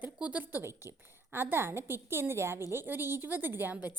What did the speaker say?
കുതിർത്ത് വയ്ക്കും. അതാണ് പിറ്റേന്ന് രാവിലെ ഒരു 20 ഗ്രാം വെച്ച്.